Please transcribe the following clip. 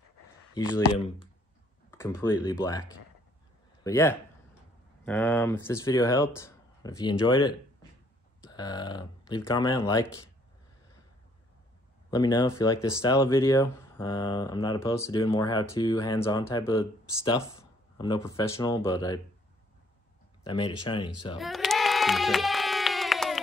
Usually I'm completely black. But yeah, if this video helped, if you enjoyed it, leave a comment, like, let me know if you like this style of video. I'm not opposed to doing more how-to, hands-on type of stuff. I'm no professional, but I made it shiny, so give me credit.